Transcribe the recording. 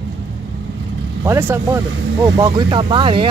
Olha essa, mano, o bagulho tá amarelo.